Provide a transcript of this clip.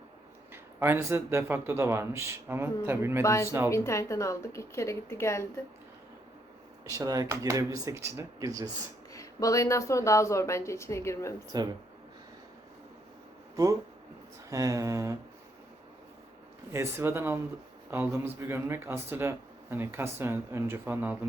Aynısı Defacto'da varmış ama tabii bilmediğim için Maalesef aldım. İnternetten aldık. İki kere gitti geldi. İnşallah eğer ki girebilirsek içine gireceğiz. Balayından sonra daha zor bence içine girmemiz. Tabii. Bu Elsiva'dan aldığımız bir gömlek. Aslında hani kaç sene önce falan aldığım.